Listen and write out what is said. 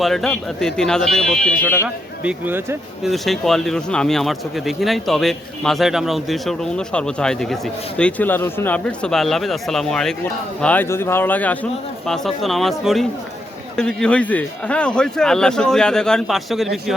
কোয়ালিটিটা 3000 থেকে 3200 টাকা বিক্রি হয়েছে, কিন্তু সেই কোয়ালিটির রসুন আমি আমার চোখে দেখি নাই। তবে মাঝারিটা আমরা 2900 পর্যন্ত সর্বোচ্চ হাই দেখেছি। তো এই ছিল আর রসুনের আপডেট। সো আল্লাহ হাফেজ, আসসালামু আলাইকুম। ভাই যদি ভালো লাগে আসুন, পাঁচ ওয়াক্ত নামাজ পড়ি। বিক্রি হয়েছে? হ্যাঁ, হয়েছে। আল্লাহ শুক্রিয়া আদায় করেন, 500 করে বিক্রি।